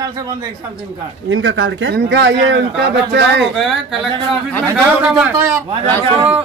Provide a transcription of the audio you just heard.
से बंद एक साल से इनका कार्ड क्या? इनका ये उनका बच्चा है। कलेक्टर ऑफिस में।